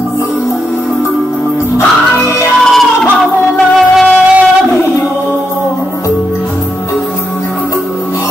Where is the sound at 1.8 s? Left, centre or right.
Left.